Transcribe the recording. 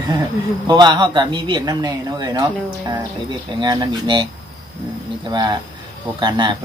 ເພາະວ່າເຮົາກໍມີວຽກນຳແດ່ເນາະເອື້ອຍເນາະ. ໂດຍ. ໄປວຽກໄປງານນຳອີກແດ່. ມີແຕ່ວ່າໂອກາດໜ້າ